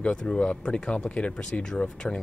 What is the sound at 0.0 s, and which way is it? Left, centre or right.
Speech, centre.